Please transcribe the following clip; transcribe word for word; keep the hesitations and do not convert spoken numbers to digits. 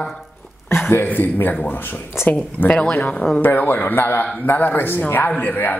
De decir, mira qué bueno soy. Sí, pero bueno. Pero bueno, nada, nada reseñable no. Realmente.